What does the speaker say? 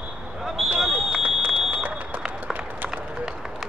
Μπράβο, Τόλη!